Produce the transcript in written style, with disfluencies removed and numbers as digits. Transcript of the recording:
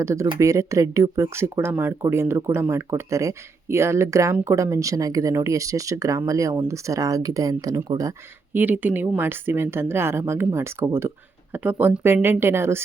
ಯಾವುದಾದ್ರೂ ಬೇರೆ ಥ್ರೆಡ್ ಉಪಯೋಗಿಸಿ ಕೂಡ ಮಾಡಿಕೊಡಿ ಅಂದರೂ ಕೂಡ ಮಾಡಿಕೊಡ್ತಾರೆ. ಅಲ್ಲಿ ಗ್ರಾಮ್ ಕೂಡ ಮೆನ್ಷನ್ ಆಗಿದೆ ನೋಡಿ, ಎಷ್ಟೆಷ್ಟು ಗ್ರಾಮಲ್ಲಿ ಆ ಒಂದು ಸರ ಆಗಿದೆ ಅಂತಲೂ ಕೂಡ. ಈ ರೀತಿ ನೀವು ಮಾಡಿಸ್ತೀವಿ ಅಂತಂದರೆ ಆರಾಮಾಗಿ ಮಾಡಿಸ್ಕೋಬೋದು. ಅಥವಾ ಒಂದು ಪೆಂಡೆಂಟ್ ಏನಾದ್ರು.